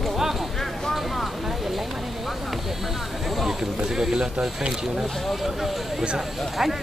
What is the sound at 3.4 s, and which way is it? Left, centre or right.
Speech, centre.